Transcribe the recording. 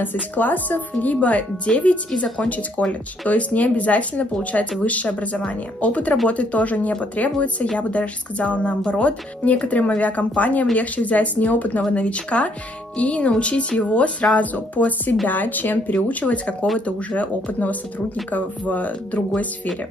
Классов, либо 9 и закончить колледж. То есть не обязательно получать высшее образование. Опыт работы тоже не потребуется, я бы даже сказала наоборот. Некоторым авиакомпаниям легче взять неопытного новичка и научить его сразу под себя, чем переучивать какого-то уже опытного сотрудника в другой сфере.